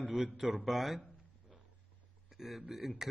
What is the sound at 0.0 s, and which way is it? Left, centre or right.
A man's voice, centre.